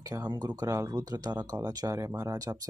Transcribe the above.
क्या हम गुरु कराल रुद्र तारा कौलाचार्य महाराज आपसे।